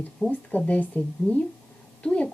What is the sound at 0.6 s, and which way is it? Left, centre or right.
A woman's voice, left.